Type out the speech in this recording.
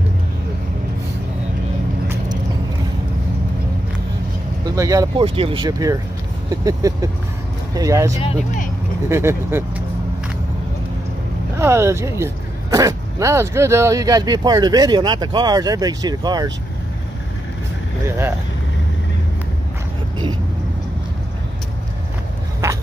Looks like I got a Porsche dealership here. Hey guys. Get out of the way. Oh, that's good. No, it's good though. You guys be a part of the video, not the cars. Everybody can see the cars. Look at that.